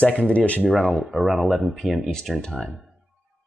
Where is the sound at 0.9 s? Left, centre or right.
Centre.